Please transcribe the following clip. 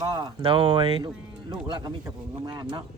โดย ลูกเราก็มีแต่ผู้งามๆ เนาะ